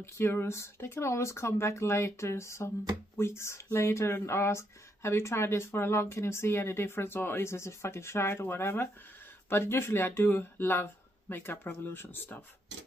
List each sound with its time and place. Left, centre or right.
0.0 s speech: left